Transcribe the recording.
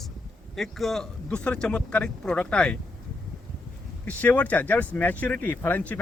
एक दुसरं चमत्कारिक प्रोडक्ट आहे की शेवटच्या ज्यावेळेस मॅच्युरिटी फळांची.